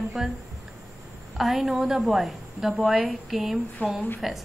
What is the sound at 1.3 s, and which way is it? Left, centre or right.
A woman's voice, centre.